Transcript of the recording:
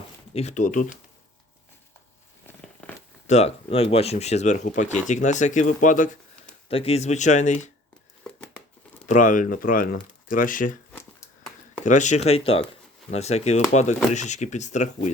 І хто тут? Так, ну, як бачимо, ще зверху пакетик на всякий випадок. Такий звичайний. Правильно, правильно. Краще хай так. На всякий випадок трішечки підстрахує.